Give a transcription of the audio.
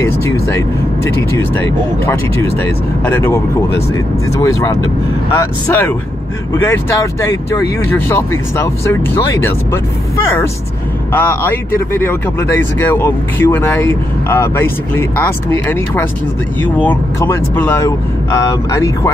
It's Tuesday, Titty Tuesday, Twatty Tuesdays. I don't know what we call this. It's always random. So, we're going to town today to do our usual shopping stuff, so join us. But first, I did a video a couple of days ago on Q&A. Basically, ask me any questions that you want, comments below, any questions.